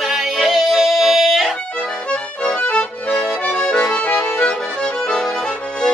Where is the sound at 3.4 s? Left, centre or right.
Centre.